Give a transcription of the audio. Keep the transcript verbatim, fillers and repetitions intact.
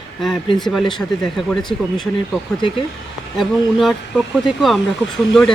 প্রিন্সিপালের সাথে দেখা করেছি কমিশনের পক্ষ থেকে এবং ওনার পক্ষ থেকেও আমরা খুব সুন্দর।